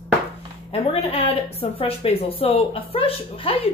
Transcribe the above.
And we're gonna add some fresh basil. So how you